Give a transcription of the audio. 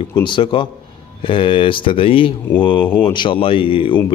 يكون ثقة، استدعيه وهو إن شاء الله يقوم.